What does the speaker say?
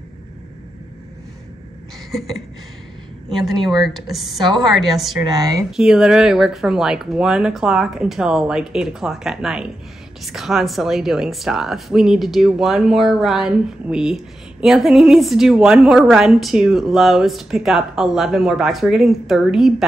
Anthony worked so hard yesterday. He literally worked from like 1 o'clock until like 8 o'clock at night, just constantly doing stuff. We need to do one more run. Anthony needs to do one more run to Lowe's to pick up 11 more bags. We're getting 30